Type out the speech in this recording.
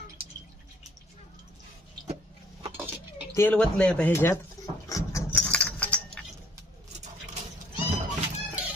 तेल वतलंय आता ह्याच्यात.